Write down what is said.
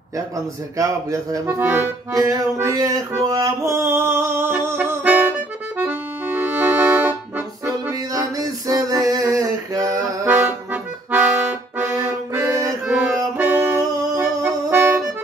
Ya cuando se acaba, pues ya sabemos que un viejo amor no se olvida ni se deja. Que un viejo amor.